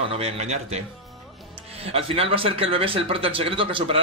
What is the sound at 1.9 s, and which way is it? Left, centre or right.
Speech, right.